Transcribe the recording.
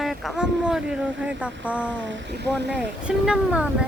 까만 머리로 살다가 이번에 10년 만에.